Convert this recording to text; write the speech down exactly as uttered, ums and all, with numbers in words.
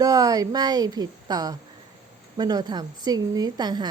โดยไม่ผิดต่อ มโนธรรม สิ่งนี้ต่างหาก